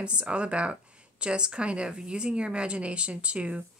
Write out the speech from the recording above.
It's all about just kind of using your imagination to